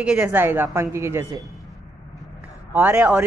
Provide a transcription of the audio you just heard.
के जैसा आएगा, पंखे के जैसे। और।